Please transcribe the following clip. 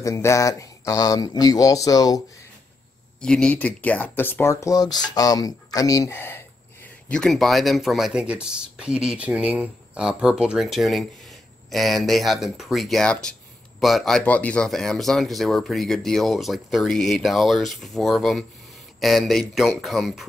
Than that, you need to gap the spark plugs. I mean, you can buy them from, I think it's PD Tuning, Purple Drink Tuning, and they have them pre-gapped. But I bought these off of Amazon because they were a pretty good deal. It was like $38 for four of them, and they don't come